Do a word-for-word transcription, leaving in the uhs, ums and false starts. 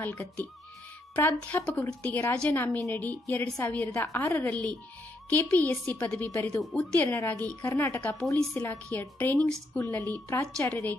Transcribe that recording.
ಮಾಲಗತ್ತಿ. ಪ್ರಾಧ್ಯಾಪಕ ವೃತ್ತಿಗೆ ರಾಜೀನಾಮೆ ನೀಡಿ ಎರಡು ಸಾವಿರದ ಆರರಲ್ಲಿ ಕೆಪಿಎಸ್ಸಿ ಪದವಿ ಬರೆದು ಉತ್ತೀರ್ಣರಾಗಿ ಕರ್ನಾಟಕ ಪೊಲೀಸ್ ಇಲಾಖೆಯ ಟ್ರೈನಿಂಗ್ ಸ್ಕೂಲ್ನಲ್ಲಿ ಪ್ರಾಚಾರ್ಯರಾಗಿ.